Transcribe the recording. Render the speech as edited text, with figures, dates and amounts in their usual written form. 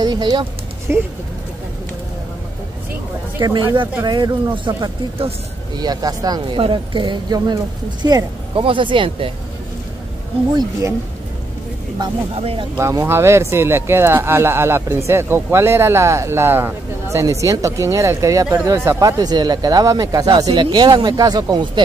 Dije yo. Sí. Que me iba a traer unos zapatitos. Y acá están, miren. Para que yo me los pusiera. ¿Cómo se siente? Muy bien. Vamos a ver aquí. Vamos a ver si le queda a la princesa. ¿Cuál era la Cenicienta? ¿Quién era el que había perdido el zapato? Y si le quedaba, me casaba. Si le quedan, me caso con usted.